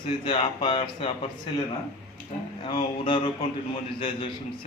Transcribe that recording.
যে আপা আসছে, আপার ছেলে না, ওনারও কন্টেন্ট মনিটাইজেশন।